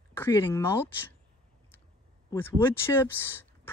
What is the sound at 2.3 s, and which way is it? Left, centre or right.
Speech, centre.